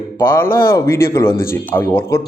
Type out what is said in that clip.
பல வீடியோக்கள் வந்துச்சு. அவங்க ஒர்க் அவுட்.